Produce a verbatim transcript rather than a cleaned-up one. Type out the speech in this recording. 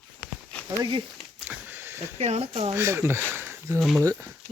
അതൊക്കെ ഒക്കെയാണ് കാണേണ്ടത്. ഇത് നമ്മൾ.